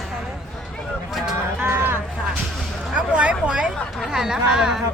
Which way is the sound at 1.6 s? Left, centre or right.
Right.